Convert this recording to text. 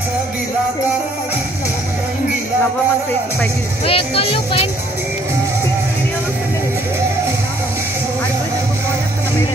Laba man face paiki.